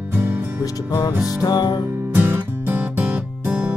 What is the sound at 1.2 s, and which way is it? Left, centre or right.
Music, left.